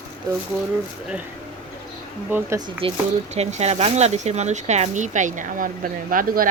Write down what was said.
তো গরুর বলতাছি যে গরুর ঠ্যাং সারা বাংলাদেশের মানুষ খায়, আমিই পাই না। আমার মানে বাদুঘর।